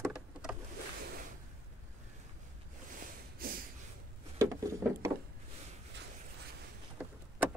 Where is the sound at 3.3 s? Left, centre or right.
Right.